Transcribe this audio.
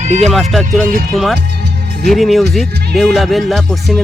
DJ master Chiranjit Kumar, Giri music, Deula Belda, Paschim.